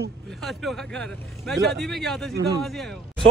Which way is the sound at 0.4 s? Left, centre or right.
Centre.